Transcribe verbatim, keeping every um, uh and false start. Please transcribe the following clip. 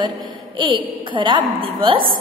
એક ખરાબ દિવસ.